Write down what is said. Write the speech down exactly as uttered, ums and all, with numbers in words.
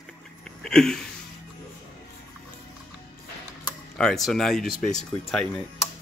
All right, so now you just basically tighten it.